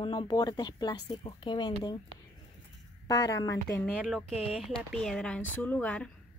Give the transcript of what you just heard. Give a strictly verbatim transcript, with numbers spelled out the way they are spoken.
Unos bordes plásticos que venden para mantener lo que es la piedra en su lugar.